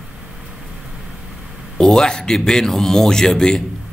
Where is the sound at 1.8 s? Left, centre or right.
Centre.